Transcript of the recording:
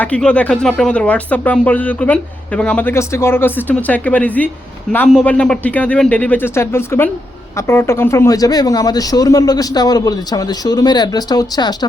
বাকিগুলো দেখার জন্য আপনি আমাদের হোয়াটসঅ্যাপ নাম্বার যোগাযোগ করবেন এবং আমাদের কাছ থেকে অর্ডার করার সিস্টেম হচ্ছে একেবারে ইজি। নাম, মোবাইল নাম্বার, ঠিকানা দেবেন, ডেলিভারি চার্জটা অ্যাডভান্স করবেন, আপনার অর্ডারটা কনফার্ম হয়ে যাবে। এবং আমাদের শোরুমের লোকেশনটা আবারও বলে দিচ্ছি, আমাদের শোরুমের অ্যাড্রেসটা হচ্ছে আশরাফ।